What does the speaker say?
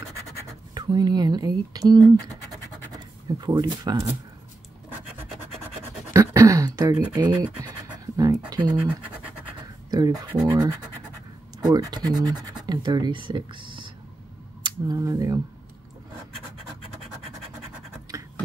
20 and 18 and 45. 38, 19, 34, 14, and 36. None of them.